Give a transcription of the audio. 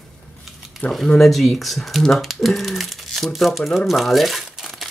No, non è GX, no. Purtroppo è normale.